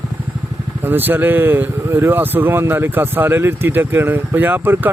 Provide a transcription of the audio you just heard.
എന്ന് വെച്ചാൽ ഒരു അസുഖം വന്നാൽ കസാലയിൽ ഇരുത്തിയിട്ടൊക്കെയാണ്. ഇപ്പം ഞാൻ ഇപ്പോൾ ഒരു